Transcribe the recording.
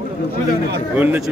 13.